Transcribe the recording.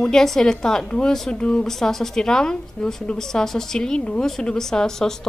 Kemudian saya letak 2 sudu besar sos tiram, 2 sudu besar sos cili, 2 sudu besar sos.